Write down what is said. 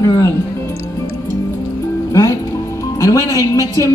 Right? And when I met him